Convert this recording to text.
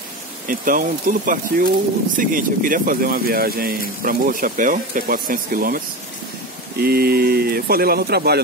Então tudo partiu do seguinte: eu queria fazer uma viagem para Morro do Chapéu, que é 400 quilômetros, e eu falei lá no trabalho.